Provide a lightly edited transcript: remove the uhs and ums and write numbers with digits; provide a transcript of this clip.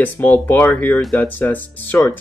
A small bar here that says sort.